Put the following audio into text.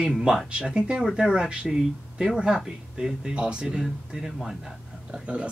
Much. I think they were happy. They didn't mind that.